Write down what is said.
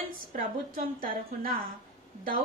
ప్రభుత్వం తరఫున.